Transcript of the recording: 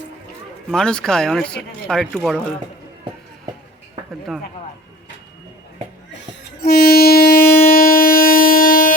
মানুষ খায় অনেক, আর একটু বড় হলে একদম।